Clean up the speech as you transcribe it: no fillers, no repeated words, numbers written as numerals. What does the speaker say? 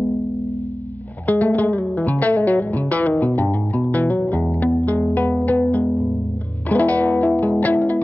(no speech)